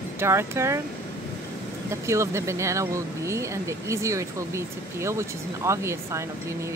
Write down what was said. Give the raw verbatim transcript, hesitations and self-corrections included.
Darker the peel of the banana will be, and the easier it will be to peel, which is an obvious sign of you need.